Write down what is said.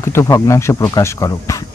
ভগ্নাংশে প্রকাশ করো।